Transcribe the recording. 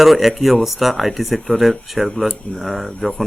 আরও একই অবস্থা, IT সেক্টরের শেয়ারগুলো যখন